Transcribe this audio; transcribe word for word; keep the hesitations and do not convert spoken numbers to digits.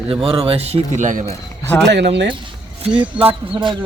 যে বড় ভাই শীতই লাগে না। শীত লাগে না আপনি? শীত লাগতেছে না।